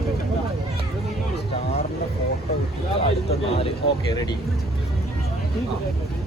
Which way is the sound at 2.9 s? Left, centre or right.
Centre.